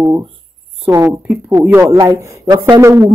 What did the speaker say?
Some people, your fellow women.